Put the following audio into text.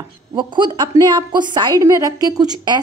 वो खुद अपने आप को साइड में रख के कुछ।